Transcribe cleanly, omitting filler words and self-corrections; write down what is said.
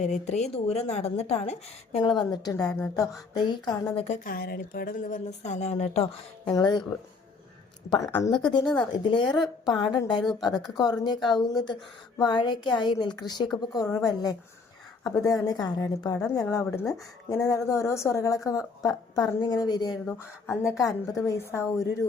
ഇത്രയും ദൂരം നടന്നിട്ടാണ് ഞങ്ങൾ വന്നിട്ടുണ്ടായിരുന്നത് കേട്ടോ. ഈ കാണുന്നതൊക്കെ കാരാണിപ്പാടം എന്ന് പറഞ്ഞ സ്ഥലമാണ് കേട്ടോ. ഞങ്ങൾ അന്നൊക്കെ ഇതിലേറെ പാടുണ്ടായിരുന്നു. അതൊക്കെ കുറഞ്ഞ് കവുങ്ങ് വാഴയൊക്കെ ആയി, നെൽകൃഷിയൊക്കെ ഇപ്പോൾ കുറവല്ലേ. അപ്പോൾ ഇതാണ് കാരാണിപ്പാടം. ഞങ്ങൾ അവിടുന്ന് ഇങ്ങനെ നടന്ന് ഓരോ സ്വറകളൊക്കെ പറഞ്ഞിങ്ങനെ വരികയായിരുന്നു. അന്നൊക്കെ 50 പൈസ, 1 രൂപ.